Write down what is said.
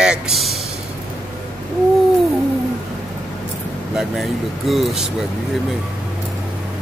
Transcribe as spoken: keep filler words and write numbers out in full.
X. Ooh. Black man, you look good sweating, you hear me?